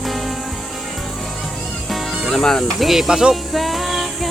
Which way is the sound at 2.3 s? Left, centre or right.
Centre.